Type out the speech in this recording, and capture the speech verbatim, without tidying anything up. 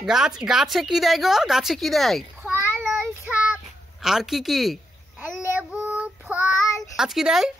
গাছ গাছে কি দেয় গো? গাছে কি দেয়? ফল ওইসব। আর কি কি? লেবু, ফল। গাছ কি দেয়?